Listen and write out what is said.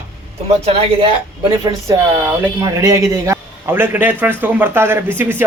ತುಂಬ ಚೆನ್ನಾಗಿದೆ. ಬನ್ನಿ ಫ್ರೆಂಡ್ಸ್, ಅವಲಕ್ಕಿ ಮಾಡಿ ರೆಡಿ ಆಗಿದೆ ಈಗ. ಅವಲಕ್ಕಿ ರೆಡಿ ಆಯ್ತು ಫ್ರೆಂಡ್ಸ್, ತೊಗೊಂಡ್ ಬರ್ತಾ ಇದ್ದಾರೆ ಬಿಸಿ ಬಿಸಿ.